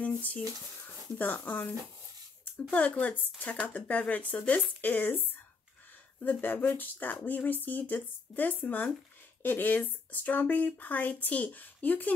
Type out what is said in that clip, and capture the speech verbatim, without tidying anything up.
Into the um book, let's check out the beverage. So this is the beverage that we received this, this month. It is strawberry pie tea. You can